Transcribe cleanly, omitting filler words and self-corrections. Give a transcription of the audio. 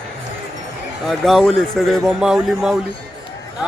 हा, गावले सगळे बा, माऊली माऊली.